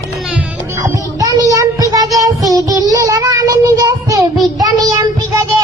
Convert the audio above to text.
బిడ్డని ఎంపిక చేసి ఢిల్లీలో రాణిని చేస్తే, బిడ్డని ఎంపిక.